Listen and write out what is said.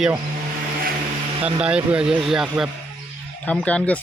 ดียว ท่านใดเผื่ออยากแบบ ทำการเก